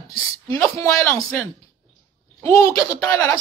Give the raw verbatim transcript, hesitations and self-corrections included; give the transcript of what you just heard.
Neuf mois, elle est enceinte. Ouh, quelque temps, elle a la.